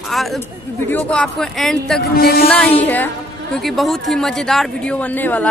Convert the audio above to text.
Video को आपको and तक देखना ही है क्योंकि बहुत ही मज़ेदार वीडियो बनने वाला।